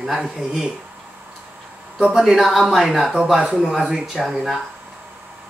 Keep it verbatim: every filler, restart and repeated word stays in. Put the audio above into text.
Na i thei hi to panina amai na to ba sunu azui changina.